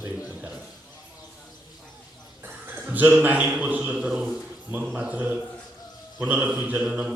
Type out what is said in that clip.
प्रयत्न करा. जर नाही पोचलं तर मग मात्र पुनरपि जननम.